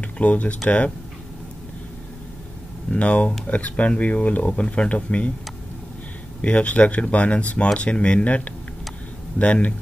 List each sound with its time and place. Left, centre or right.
0.0 s speech: left
2.9 s speech: left
6.4 s speech: left